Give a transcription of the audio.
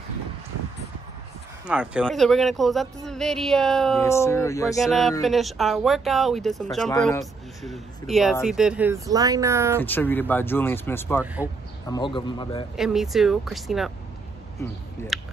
I'm not feeling. So we're gonna close up this video. Yes, sir. Yes, we're gonna finish our workout. We did some jump ropes. Yes, he did his lineup. Contributed by Julian Smith Spark. Oh, I'm a whole government, my bad. And me too, Christina. Yeah.